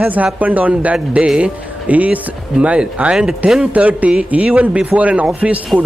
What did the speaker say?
Has happened on that day is and 10:30, even before an office could